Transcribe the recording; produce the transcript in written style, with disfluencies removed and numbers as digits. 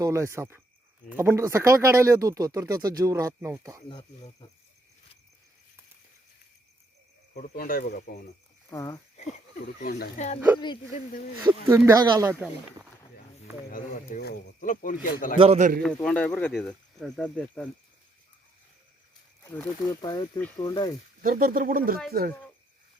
चावलाय साप. आपण सकाळ काढायला येत होतो तर त्याचा जीव राहत नव्हता. थोडं तोंड आहे बघा पाहुणा. हा. थोडं तोंड आहे. तुम्ही भ्याग आला त्याला. वाटतंय हो बाबा. तुला फोन केला. जरा धर. तोंड आहे बरं का तिथं. प्रताप देतात. प्रताप, तुझ्या पायात ते तोंड आहे. धर धर धर, बुडून धर.